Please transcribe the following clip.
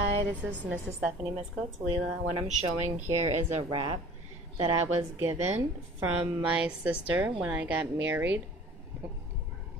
Hi, this is Mrs. Stephanie Misko-Telila. What I'm showing here is a wrap that I was given from my sister when I got married.